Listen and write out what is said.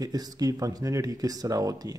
कि इसकी फंक्शनलिटी किस तरह होती है।